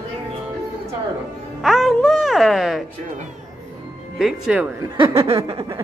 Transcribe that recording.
Oh, look. Big chillin'.